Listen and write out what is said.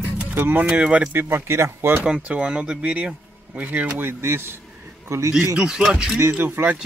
Good morning, everybody, people. Akira. Welcome to another video. We're here with this culichi. This Duflachi. This Duflachi.